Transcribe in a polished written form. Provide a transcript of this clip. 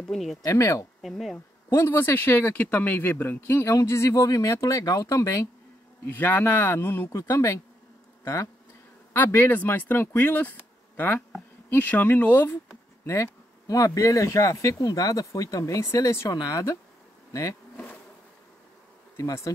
Bonito. É mel. É mel. Quando você chega aqui também e vê branquinho, é um desenvolvimento legal também, já no núcleo também, tá? Abelhas mais tranquilas, tá? Enxame novo, né? Uma abelha já fecundada foi também selecionada, né? Tem bastante.